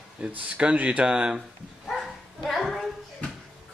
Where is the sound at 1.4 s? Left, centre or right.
Centre.